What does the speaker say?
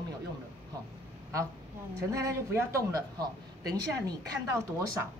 没有用了，吼。好，陈太太就不要动了，吼。等一下你看到多少？